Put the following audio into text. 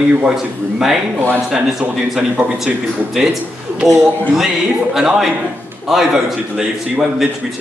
You voted Remain, or I understand this audience only probably two people did, or Leave, and I voted Leave, so you won't lynch me.